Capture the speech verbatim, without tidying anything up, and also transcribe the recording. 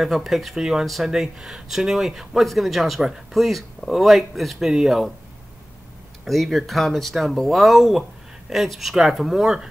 F L picks for you on Sunday. So anyway, once again, the John Squad, please like this video. Leave your comments down below and subscribe for more.